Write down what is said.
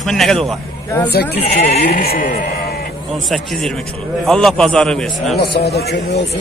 Təxmin nə qədər olar? 18 kilo, 20 kilo. 18-20 kilo. Allah bazarı versin. Allah sana da kömək olsun.